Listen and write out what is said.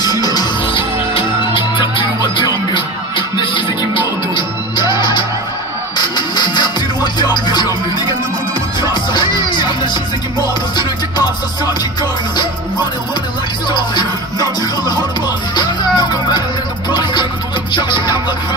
다 들어와 덤벼 내 신세계 모두 다 들어와 덤벼. 네가 누구도 붙었어. 지금 난 신세계 모두 들을 게 없어서 keep going on. Running running like it's stolen. 넘쳐 흘러 홀로 money. 누가 말을 해도 버리. 그리고 도전 정신 I'm like.